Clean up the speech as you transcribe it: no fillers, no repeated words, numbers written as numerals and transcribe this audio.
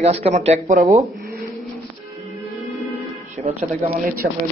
আজকে আমরা ট্যাগ পরাবো, সে বাচ্চাটাকে আমরা নিচ্ছি। আপনারা।